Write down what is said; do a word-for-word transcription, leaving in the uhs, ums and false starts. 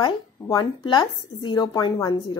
By one plus zero point one zero.